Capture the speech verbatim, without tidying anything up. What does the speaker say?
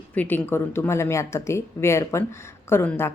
Fitting करून तुम्हाला मी आता ते वेअर पण करून दाख.